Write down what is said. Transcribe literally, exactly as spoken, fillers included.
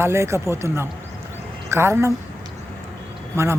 రాలేకపోతున్నాం. కారణం మన.